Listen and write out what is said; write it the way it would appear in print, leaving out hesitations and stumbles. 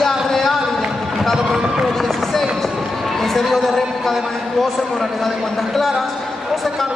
Real, identificado por el número 16, es el hijo de réplica de Majestuoso en Moraleja de Cuentas Claras, José Carlos.